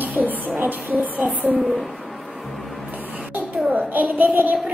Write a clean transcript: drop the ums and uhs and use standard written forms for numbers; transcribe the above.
Difícil, é difícil, assim. Ele deveria.